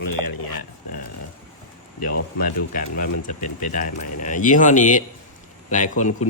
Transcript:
เลยอะไรเงี้ย เดี๋ยวมาดูกันว่ามันจะเป็นไปได้ไหมนะ ยี่ห้อนี้ หลายคนคุ้น